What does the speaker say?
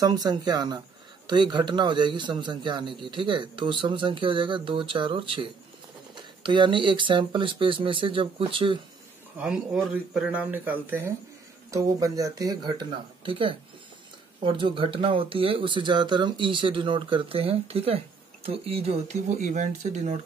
सम संख्या आना, तो ये घटना हो जाएगी सम संख्या आने की, ठीक है। तो सम संख्या हो जाएगा 2, 4 और 6। तो यानी एक सैंपल स्पेस में से जब कुछ हम और परिणाम निकालते हैं तो वो बन जाती है घटना, ठीक है। और जो घटना होती है उसे ज्यादातर हम ई से डिनोट करते हैं, ठीक है। तो ई जो होती है वो इवेंट से डिनोट।